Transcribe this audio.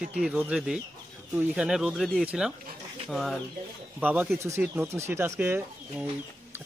সিটটি রোদ্রে দিই, তো এখানে রোদ্রে দিয়েছিলাম। আর বাবা কিছু সিট, নতুন সিট আজকে এই।